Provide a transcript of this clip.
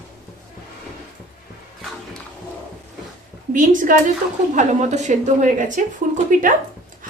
Beans গাজর তো খুব ভালো মতো সেদ্ধ হয়ে গেছে। ফুলকপিটা